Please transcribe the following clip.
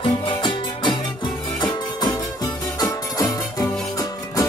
(no speech)